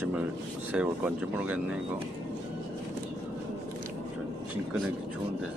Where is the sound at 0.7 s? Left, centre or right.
Centre.